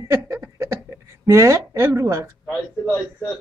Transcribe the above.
Не, Эмирлах? Къайсыла айтса,